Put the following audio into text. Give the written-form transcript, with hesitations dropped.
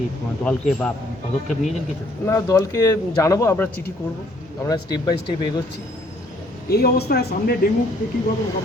দলকে বা পদক্ষেপ নিয়েছেন কিছু? না, দলকে জানাবো, আমরা চিঠি করব, আমরা step by step এগোচ্ছি। এই অবস্থায় সামনে ডেঙ্গু কীভাবে?